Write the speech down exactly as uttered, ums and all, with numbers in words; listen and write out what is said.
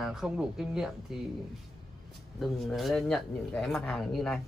Không đủ kinh nghiệm thì đừng lên nhận những cái mặt hàng như này.